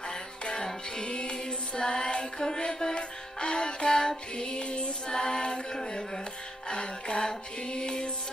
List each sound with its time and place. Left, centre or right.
0.7 s music: left